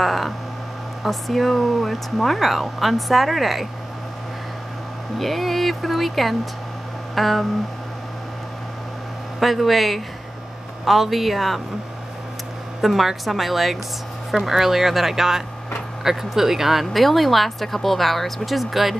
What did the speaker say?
I'll see you tomorrow on Saturday. Yay for the weekend. By the way, all the marks on my legs from earlier that I got are completely gone. They only last a couple of hours, which is good.